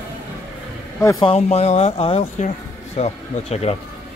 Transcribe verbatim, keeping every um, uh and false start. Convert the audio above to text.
I found my aisle here, so let's check it out.